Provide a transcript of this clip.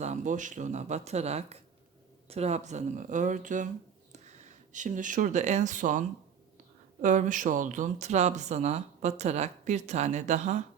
Boşluğuna batarak trabzanımı ördüm. Şimdi şurada en son örmüş olduğum trabzana batarak bir tane daha.